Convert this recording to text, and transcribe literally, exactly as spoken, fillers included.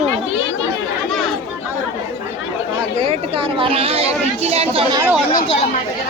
கேட்டுக்கார வரான், விற்கலன்னு சொன்னாலும் ஒன்றும் சொல்ல மாட்டேங்கிறான்.